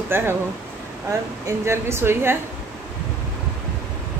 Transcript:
होता है वो। और एंजल भी सोई है।